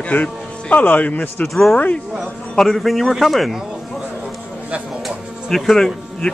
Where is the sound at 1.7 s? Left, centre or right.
Left.